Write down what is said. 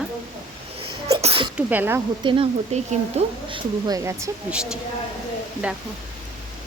একটু বেলা হতে না হতেই কিন্তু শুরু হয়ে গেছে বৃষ্টি। দেখো।